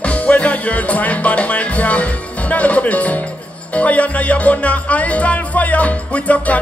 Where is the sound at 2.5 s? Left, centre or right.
Left.